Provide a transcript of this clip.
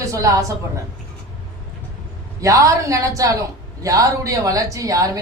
சொல்ல ஆசைப்படுறேன். யாரு நினைச்சாலும் யாருடைய வளர்ச்சி யாருமே.